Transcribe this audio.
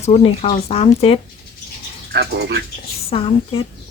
สุดนี่เข้า37 ครับผม 37